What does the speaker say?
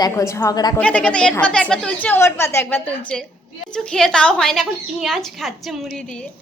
দেখো ঝগড়া করতে করতে খেতে খেতে এর পাতে একবার তুলছে, ওর পাতে একবার তুলছে। কিছু খেয়ে তাও হয় না, এখন পেঁয়াজ খাচ্ছে মুড়ি দিয়ে।